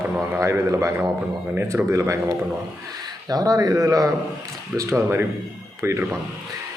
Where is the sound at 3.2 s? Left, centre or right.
Right.